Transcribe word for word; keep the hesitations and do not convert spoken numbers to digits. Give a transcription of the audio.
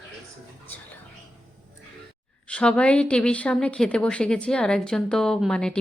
সবাই টিভির সামনে খেতে বসে গেছি, আর একজন তো মানে।